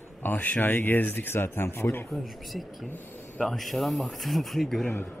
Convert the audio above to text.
Aşağıyı gezdik zaten full. Abi o kadar yüksek ki ben aşağıdan baktığımda burayı göremedim.